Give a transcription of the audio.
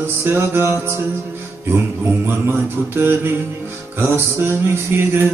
Se agațe de un umăr mai puternic, ca să nu-i fie greu.